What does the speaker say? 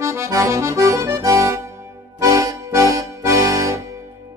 (no speech)